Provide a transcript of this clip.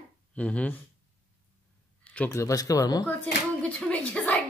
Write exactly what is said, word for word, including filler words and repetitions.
Hı hı. Çok güzel. Başka var mı? Okula telefon götürmek yasak.